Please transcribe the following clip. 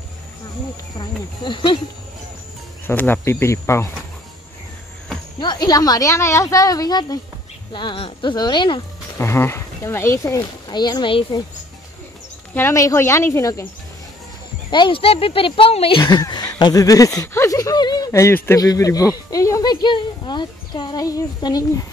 Ah, me extraña. Esa es la Pipiripao. No, y la Mariana ya sabe, fíjate. Tu sobrina. Ajá. Que me dice, ayer me dice. Ya no me dijo Yani, sino que: "Ey, usted Pipiripao", me dijo. Así te dice. Así me dijo. Ey, usted Pipiripao. Y yo me quedé, ah, caray, esta niña.